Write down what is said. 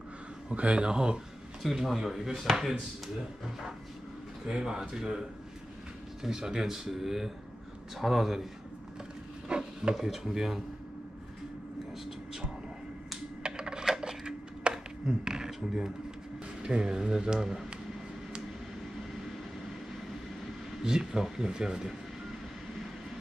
OK，然后这个地方有一个小电池，可以把这个小电池插到这里，它就可以充电了。应该是这么插的。充电了，电源在这儿吧。咦，哦，有电了电。